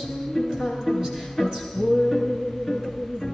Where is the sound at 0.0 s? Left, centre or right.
Centre.